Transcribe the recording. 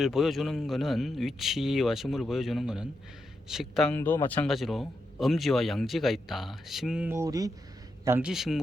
보여주는 거는, 위치와 식물을 보여주는 거는 식당도 마찬가지로 엄지와 양지가 있다. 식물이 양지 식물.